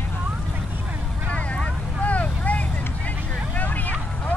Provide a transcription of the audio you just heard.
Flo, Raven, Ginger, Cody, and